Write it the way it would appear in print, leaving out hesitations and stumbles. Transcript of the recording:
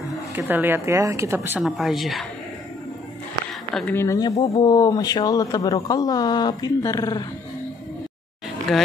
Kita lihat ya, kita pesan apa aja. Agninanya bobo, Masya Allah, tabarakallah, pinter.